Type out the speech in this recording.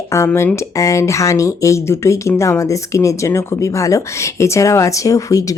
Almond and honey, এই দুটোই কিন্তু আমাদের স্কিনের জন্য খুবই ভালো। এছাড়াও আছে হুইট।